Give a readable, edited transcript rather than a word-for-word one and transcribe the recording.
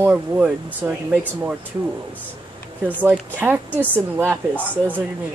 More wood so I can make some more tools. Because, like, cactus and lapis, those are going to be